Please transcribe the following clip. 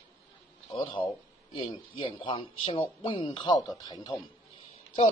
额头、眼眶像个问号的疼痛。这个。